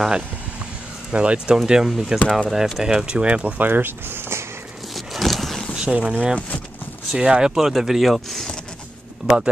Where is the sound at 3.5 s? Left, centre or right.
Right.